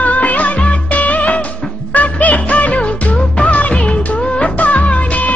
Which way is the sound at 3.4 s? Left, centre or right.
Left.